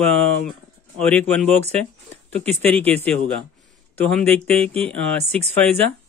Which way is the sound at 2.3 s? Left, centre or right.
Centre.